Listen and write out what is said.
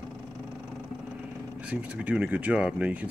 Seems to be doing a good job. Now you can